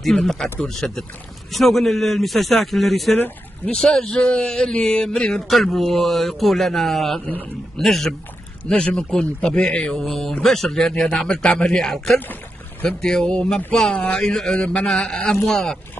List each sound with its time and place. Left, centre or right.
0.2 s a man's voice: centre
3.7 s speech: centre
4.8 s a man's voice: centre
8.6 s a man's voice: centre
10.0 s a man's voice: centre
11.2 s a man's voice: centre
14.5 s a man's voice: left